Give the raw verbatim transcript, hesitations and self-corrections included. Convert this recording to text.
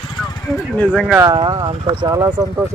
నిజంగా అంత చాలా సంతోషం.